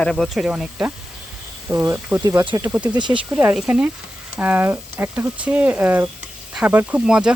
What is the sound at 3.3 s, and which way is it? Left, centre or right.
Speech, centre.